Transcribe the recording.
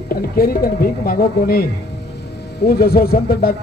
अन केरी कन भीक मांगो कोनी। ऊ जसो संत डॉक्टर।